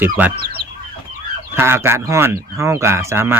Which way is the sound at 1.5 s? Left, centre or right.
Centre.